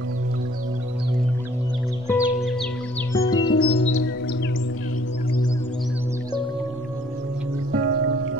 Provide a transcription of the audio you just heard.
(no speech)